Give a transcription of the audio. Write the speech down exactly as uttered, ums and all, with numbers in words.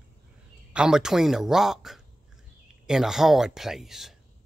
I'm between a rock and a hard place.